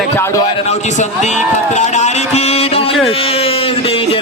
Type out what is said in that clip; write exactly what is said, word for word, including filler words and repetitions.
खेळाडू आहे, रनआउटची संधी, खतरा, direct hit. Danger.